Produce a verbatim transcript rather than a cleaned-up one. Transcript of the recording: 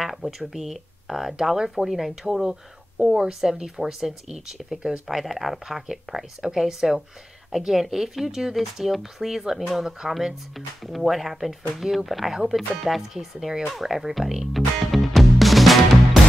Which would be a dollar forty-nine total or seventy-four cents each if it goes by that out-of-pocket price. Okay, so again, if you do this deal, please let me know in the comments what happened for you, but I hope it's the best case scenario for everybody.